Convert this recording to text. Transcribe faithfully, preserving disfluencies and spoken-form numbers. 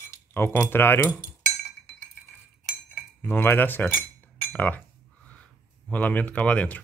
Ao contrário, não vai dar certo. Olha lá. O rolamento caiu lá dentro.